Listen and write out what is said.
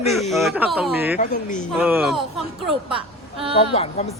เออชอบตรงนี้ ชอบตรงนี้ ความหล่อความกรุบอ่ะ ความหวานความ